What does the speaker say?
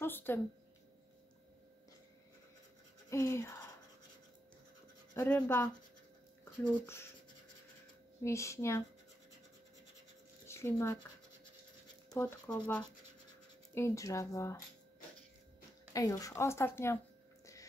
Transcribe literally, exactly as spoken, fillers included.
Szóstym. I ryba, klucz, wiśnia, ślimak, podkowa i drzewo. I już ostatnia.